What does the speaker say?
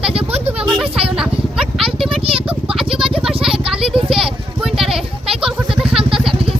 যে বোন তুমি আমার ভাই চাইও না, বাট আলটিমেটলি এত বাজে বাজে ভাষায় গালি দিছে বোনটারে, তাই কল করতে খানতাছে। আমি।